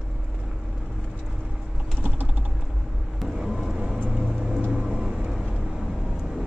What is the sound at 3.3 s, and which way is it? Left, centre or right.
Vehicle, centre.